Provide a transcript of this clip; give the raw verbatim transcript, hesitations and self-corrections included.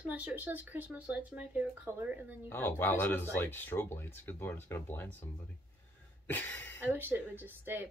My shirt says Christmas lights are my favorite color, and then you have the Oh wow, that is like Christmas lights. strobe lights. Good lord, it's gonna blind somebody. I wish it would just stay.